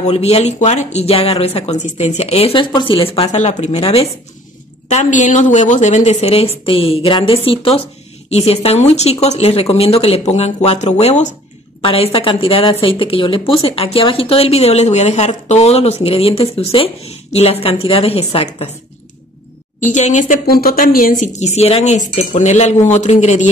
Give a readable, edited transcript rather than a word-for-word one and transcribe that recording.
Volví a licuar y ya agarró esa consistencia. Eso es por si les pasa la primera vez. También los huevos deben de ser grandecitos, y si están muy chicos les recomiendo que le pongan 4 huevos para esta cantidad de aceite que yo le puse. Aquí abajito del video les voy a dejar todos los ingredientes que usé y las cantidades exactas. Y ya en este punto también, si quisieran ponerle algún otro ingrediente,